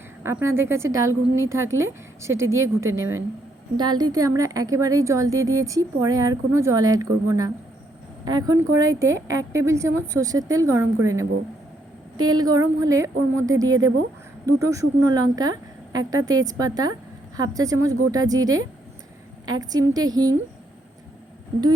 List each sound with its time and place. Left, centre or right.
0.2 s a woman's voice: centre
12.1 s speech: right
12.4 s a woman's voice: centre